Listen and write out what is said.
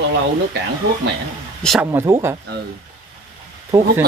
Lâu lâu nó cạn thuốc mẹ. Xong mà thuốc hả? Ừ. Thuốc.